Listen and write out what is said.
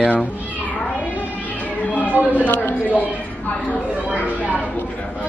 Oh, there's another big old.